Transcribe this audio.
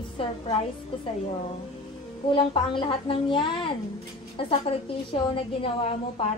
Surprise ko sa'yo. Kulang pa ang lahat ng yan sa sakripisyo na ginawa mo para